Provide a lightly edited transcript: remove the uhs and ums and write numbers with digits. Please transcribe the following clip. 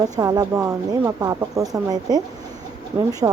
చాలా బాగుంది. మా పాప కోసం అయితే మేము.